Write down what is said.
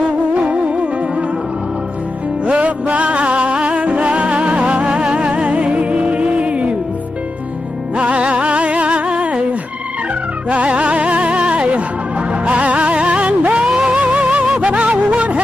Of my life. I know that I would.